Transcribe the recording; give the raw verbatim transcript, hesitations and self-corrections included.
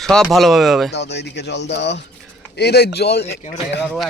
সব ভালোভাবে হবে। দাও দাও, এদিকে জল দাও। এই দেখ জল।